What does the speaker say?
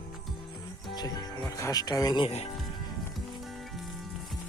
আমার ঘাসটা আমি নিয়ে যাই।